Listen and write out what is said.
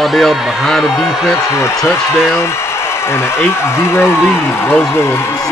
Waddell behind the defense for a touchdown and an 8-0 lead. Rolesville will